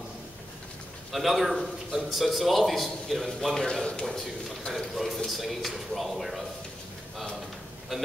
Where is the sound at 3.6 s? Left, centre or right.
Centre.